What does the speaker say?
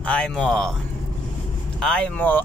Ajmo. Ajmo.